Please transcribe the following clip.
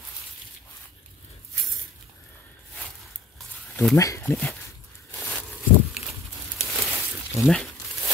โดนไหมนี่ โดนไหม